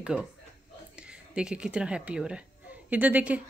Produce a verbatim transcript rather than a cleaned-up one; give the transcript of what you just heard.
गो। देखिए कितना हैप्पी हो रहा है। इधर देखिए।